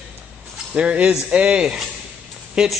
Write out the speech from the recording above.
There is a hitch.